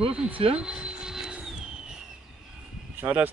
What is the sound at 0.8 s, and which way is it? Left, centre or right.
Vehicle, centre.